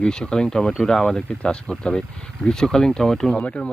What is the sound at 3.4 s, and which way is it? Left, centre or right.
Speech, centre.